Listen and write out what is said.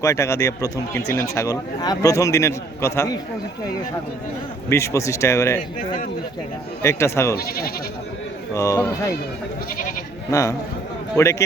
কয় টাকা দিয়ে প্রথম কিনছিলেন ছাগল? প্রথম দিনের কথা। 20-25 টাকা করে একটা ছাগল। ও না, ওটা।